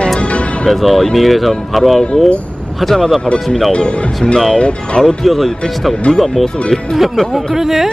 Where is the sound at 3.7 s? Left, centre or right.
Left.